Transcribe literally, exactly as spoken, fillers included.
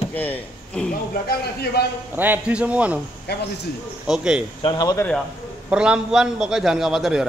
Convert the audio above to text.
Oke. Lampu belakang ready ya, Bang. Ready semua no. Kayak posisi. Oke. Jangan khawatir ya. Perlampuan pokoknya jangan khawatir ya.